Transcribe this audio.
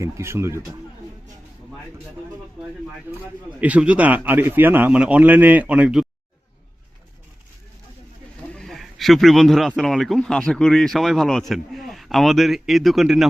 কি সুন্দর জুতা। এসব জুতা আর ইয়া না, মানে অনলাইনে অনেক জুতা। সুপ্রিয় বন্ধুরা, আসসালামু আলাইকুম। আশা করি সবাই ভালো আছেন। আমাদের এই দোকানটির নাম